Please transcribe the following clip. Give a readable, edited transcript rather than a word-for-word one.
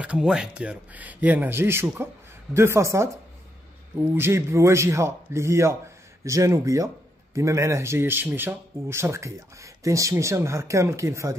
رقم واحد ديالو يعني جاي شوكه deux façades وجايب واجهه اللي هي جنوبيه، بما معناه جاية الشميشه وشرقيه. كاين الشميشه النهار كامل كاين في هذا.